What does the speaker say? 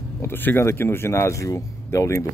Estou chegando aqui no ginásio Deolindo